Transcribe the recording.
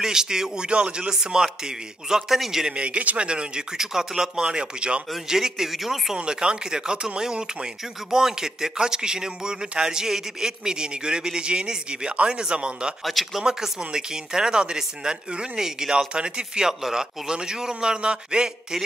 HD uydu alıcılı Smart TV. Uzaktan incelemeye geçmeden önce küçük hatırlatmalar yapacağım. Öncelikle videonun sonundaki ankete katılmayı unutmayın. Çünkü bu ankette kaç kişinin bu ürünü tercih edip etmediğini görebileceğiniz gibi aynı zamanda açıklama kısmındaki internet adresinden ürünle ilgili alternatif fiyatlara, kullanıcı yorumlarına ve